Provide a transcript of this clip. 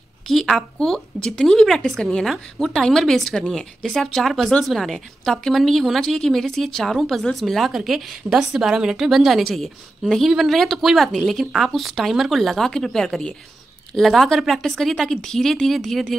कि आपको जितनी भी प्रैक्टिस करनी है ना, वो टाइमर बेस्ड करनी है। जैसे आप 4 पजल्स बना रहे हैं तो आपके मन में ये होना चाहिए कि मेरे से ये चारों पजल्स मिला करके 10 से 12 मिनट में बन जाने चाहिए। नहीं भी बन रहे हैं तो कोई बात नहीं, लेकिन आप उस टाइमर को लगा के प्रिपेयर करिए, लगा कर प्रैक्टिस करिए, ताकि धीरे धीरे धीरे धीरे।